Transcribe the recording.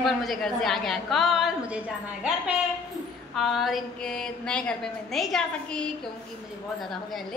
पर मुझे घर से आ गया कॉल, मुझे जाना है घर पे, और इनके नए घर पे मैं नहीं जा सकी क्योंकि मुझे बहुत ज़्यादा हो गया।